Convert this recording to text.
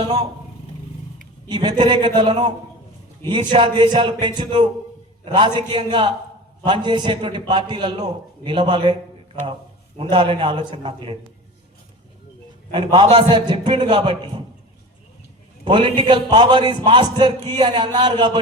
ఈ వ్యతిరేకతలను, ఈర్ష్యా ద్వేషాలు పెంచుతూ రాజకీయంగా పనిచేసేటువంటి పార్టీలలో నిలవాలి, ఉండాలనే ఆలోచన నాకు లేదు. కానీ బాబాసాహెబ్ చెప్పిండు కాబట్టి, "Political power is master key" అని అన్నారు కాబట్టి.